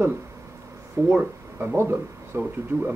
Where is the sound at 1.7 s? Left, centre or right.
Right.